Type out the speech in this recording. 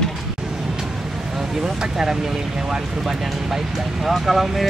Gimana Pak cara milih hewan kurban yang baik dan? Kalau milih